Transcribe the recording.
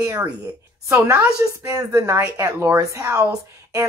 Harriet. So Naja spends the night at Laura's house, and